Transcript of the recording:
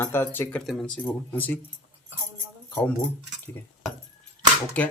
आता चेक करते मनसी, बघू मनसी. खाऊन बघ. खाऊन बघू. ठीक आहे, ओके.